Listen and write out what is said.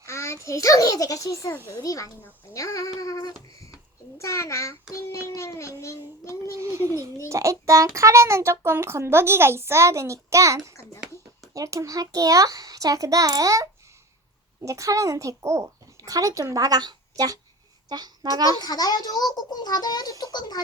아, 죄송해요. 제가 실수해서 물이 많이 넣었군요. 괜찮아. 닝닝닝닝닝 닝닝닝닝. 자, 일단 카레는 조금 건더기가 있어야 되니까 건더기? 이렇게만 할게요. 자, 그 다음 이제 카레는 됐고 카레 좀 나가. 자, 나가. 뚜껑 닫아야죠. 뚜껑 닫아야죠. 뚜껑.